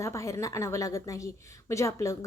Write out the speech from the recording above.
बाहेरनं आणावं लागत नाही. म्हणजे आपलं.